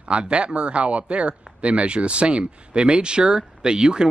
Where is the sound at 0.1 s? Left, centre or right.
Right.